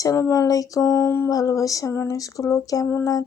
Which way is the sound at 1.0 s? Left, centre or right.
Left.